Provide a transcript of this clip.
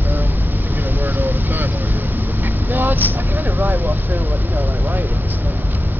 Thinking a word all the time, are you? No, I kind of write what I feel like, you know, like writing. It's not.